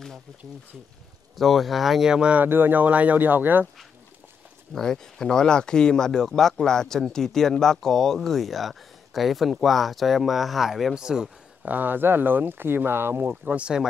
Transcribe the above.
Rồi hai anh em đưa nhau lai nhau đi học nhá. Đấy, phải nói là khi mà được bác là Trần Thùy Tiên, bác có gửi cái phần quà cho em Hải với em Sử rất là lớn, khi mà một con xe máy.